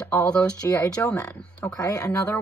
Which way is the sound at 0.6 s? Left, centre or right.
Left.